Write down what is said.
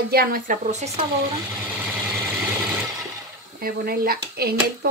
Ya nuestra procesadora. Voy a ponerla en el